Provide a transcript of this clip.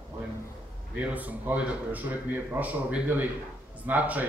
Ovim virusom COVID-a koji još uvek nije prošao, videli značaj.